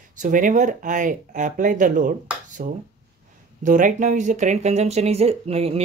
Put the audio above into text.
So whenever I apply the load, so though right now is the current consumption is a